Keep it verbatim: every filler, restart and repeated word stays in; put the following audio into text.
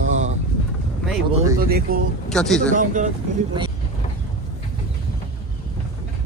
हाँ नहीं वो तो देखो क्या चीज़ है।